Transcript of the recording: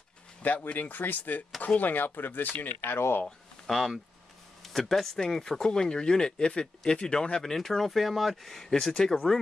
that would increase the cooling output of this unit at all. The best thing for cooling your unit, if you don't have an internal fan mod, is to take a room